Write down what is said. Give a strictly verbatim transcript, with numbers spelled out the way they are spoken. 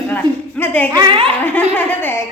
തേക്ക്.